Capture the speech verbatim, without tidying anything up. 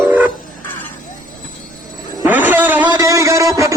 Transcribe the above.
ముసా రమాదేవి గారు.